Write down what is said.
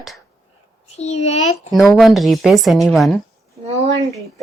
See that no one repays anyone no one.